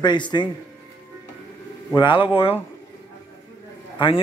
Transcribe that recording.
Basting with olive oil, onion.